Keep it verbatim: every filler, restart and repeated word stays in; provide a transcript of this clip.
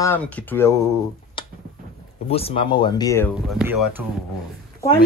Kitu ya u... Hebu simama uambie uambie watu. Kwani.